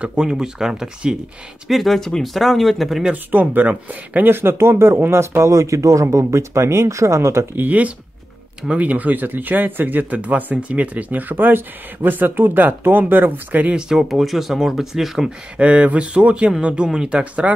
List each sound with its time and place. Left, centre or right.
0.0 s speech: centre
1.7 s speech: centre
3.3 s speech: right
4.3 s speech: right
7.5 s speech: right
13.7 s speech: centre
15.2 s speech: right